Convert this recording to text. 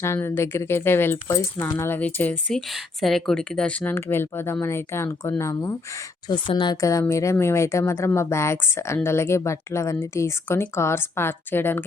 దగ్గరికి అయితే వెళ్ళిపోయి స్నానాలు అవి చేసి సరే గుడికి దర్శనానికి వెళ్ళిపోదామని అయితే అనుకున్నాము. చూస్తున్నారు కదా మీరే, మేమైతే మాత్రం మా బ్యాగ్స్ అండ్ అలాగే బట్టలు అవన్నీ తీసుకొని కార్స్ పార్క్ చేయడానికి.